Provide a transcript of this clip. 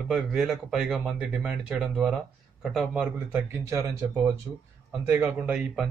40,000కు పైగా మంది డిమాండ్ చేయడం ద్వారా కట్ ఆఫ్ మార్కులు తగ్గించారని చెప్పవచ్చు. అంతేకాకుండా ఈ